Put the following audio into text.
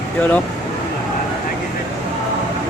Yun, oh.